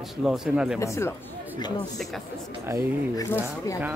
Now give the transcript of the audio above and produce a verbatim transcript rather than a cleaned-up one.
Schloss en alemán. Schloss. Schloss. De Castle. Ahí, ya.